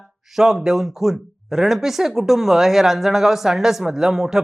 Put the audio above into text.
Shock देऊन खून. रणपिसे कुटुंब हे रांजणगाव सांडसमधलं मोठं.